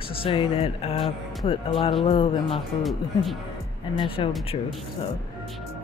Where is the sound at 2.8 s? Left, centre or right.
Centre.